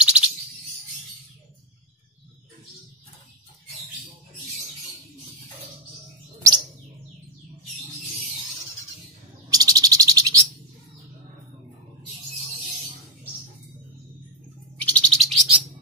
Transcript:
(no speech)